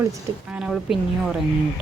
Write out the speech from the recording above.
വിളിച്ചിട്ട്. അങ്ങനെ അവൾ പിന്നെയും ഉറങ്ങി.